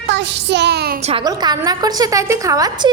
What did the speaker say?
করছে। ছাগল কান্না করছে তাই তুই খাওয়াচ্ছিস?